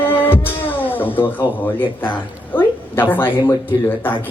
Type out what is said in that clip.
ส่งตัวเข้าหอเรียกตา อุ้ย ดับไฟให้มืดที่เหลือตา